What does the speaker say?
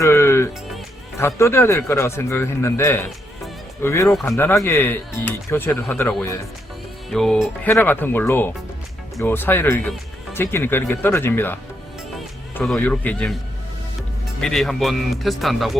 다 뜯어야 될 거라 생각했는데 의외로 간단하게 이 교체를 하더라고요. 요 헤라 같은 걸로 요 사이를 제끼니까 이렇게 떨어집니다. 저도 이렇게 이제 미리 한번 테스트 한다고.